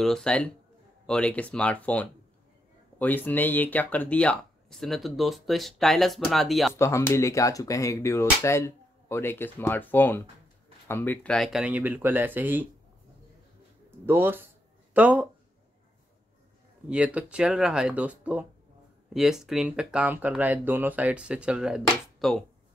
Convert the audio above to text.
ड्यूरोसेल और एक स्मार्टफोन। और इसने ये क्या कर दिया, इसने तो दोस्तों स्टाइलस बना दिया। तो हम भी लेके आ चुके हैं एक ड्यूरोसेल और एक स्मार्टफोन। हम भी ट्राई करेंगे बिल्कुल ऐसे ही। दोस्तों ये तो चल रहा है दोस्तों, ये स्क्रीन पे काम कर रहा है, दोनों साइड से चल रहा है दोस्तों।